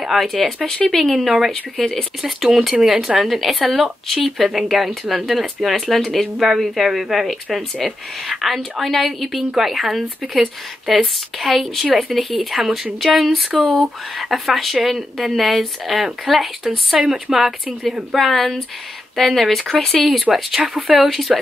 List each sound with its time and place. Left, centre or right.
0.0 s speech: centre
0.3 s speech: centre
1.1 s speech: centre
2.4 s speech: centre
18.1 s speech: centre